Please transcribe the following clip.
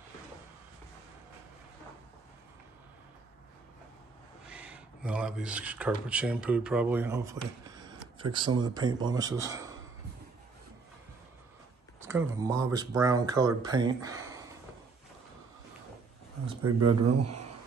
I'll have these carpet shampooed probably and hopefully fix some of the paint blemishes. It's kind of a mauvish brown colored paint. Nice big bedroom.